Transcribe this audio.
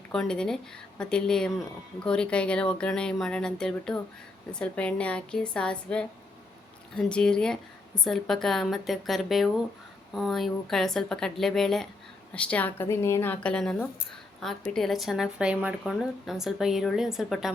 ಇಟ್ಕೊಂಡಿದ್ದೀನಿ. ಮತ್ತು ಇಲ್ಲಿ ಗೋರಿಕಾಯಿಗೆಲ್ಲ ಒಗ್ಗರಣೆ ಮಾಡೋಣ ಅಂತೇಳ್ಬಿಟ್ಟು ಒಂದು ಸ್ವಲ್ಪ ಎಣ್ಣೆ ಹಾಕಿ, ಸಾಸಿವೆ, ಜೀರಿಗೆ, ಸ್ವಲ್ಪ ಮತ್ತು ಕರಿಬೇವು, ಇವು ಸ್ವಲ್ಪ ಕಡಲೆಬೇಳೆ ಅಷ್ಟೇ ಹಾಕೋದು, ಇನ್ನೇನು ಹಾಕಲ್ಲ ನಾನು. ಹಾಕ್ಬಿಟ್ಟು ಎಲ್ಲ ಚೆನ್ನಾಗಿ ಫ್ರೈ ಮಾಡಿಕೊಂಡು ಒಂದು ಸ್ವಲ್ಪ ಈರುಳ್ಳಿ, ಒಂದು ಸ್ವಲ್ಪ.